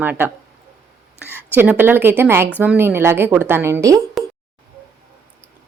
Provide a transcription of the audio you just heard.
చిన్నపిల్లలకైతే maximum నేను ఇలాగే కుడతానండి.